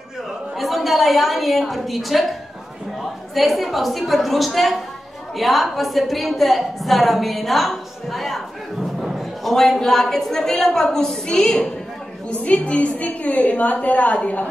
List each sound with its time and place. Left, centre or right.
0.6 s a woman's voice: centre
9.0 s a sound: centre
9.5 s a woman's voice: centre
12.3 s a woman's voice: left